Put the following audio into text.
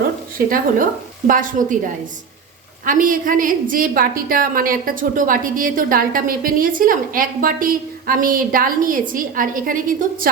সেটা হলো বাসমতি রাইস। আমি এখানে যে বাটিটা, মানে একটা ছোট বাটি দিয়ে তো ডালটা মেপে নিয়েছিলাম, এক বাটি আমি ডাল নিয়েছি, আর এখানে কিন্তু